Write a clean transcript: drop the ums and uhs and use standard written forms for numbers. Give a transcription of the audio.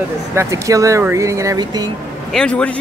About to kill it. We're eating and everything. Andrew, what did you